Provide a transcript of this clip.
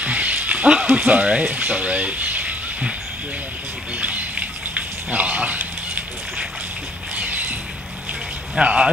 It's all right. It's all right. Aw. Aw,